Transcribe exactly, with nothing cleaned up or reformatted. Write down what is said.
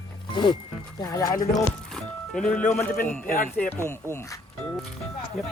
ไปหายายเร็วๆเร็วๆเร็วๆมันจะเป็นแผลอักเสบ อุ้มอุ้ม